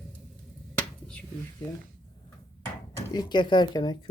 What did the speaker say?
Hiç gözüküyor. İlk yakarken.